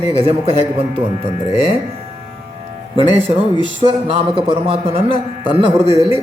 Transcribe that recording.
ಗಜಮುಖ ಹೇಗೆ ಬಂತು ಅಂತಂದರೆ, ಗಣೇಶನು ವಿಶ್ವನಾಮಕ ಪರಮಾತ್ಮನನ್ನು ತನ್ನ ಹೃದಯದಲ್ಲಿ.